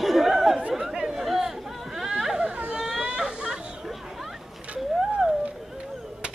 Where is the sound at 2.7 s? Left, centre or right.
Right.